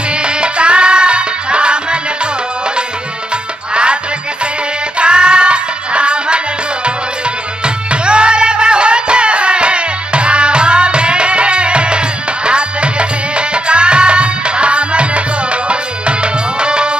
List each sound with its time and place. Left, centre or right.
0.1 s music: right
3.7 s music: right
13.4 s tabla: right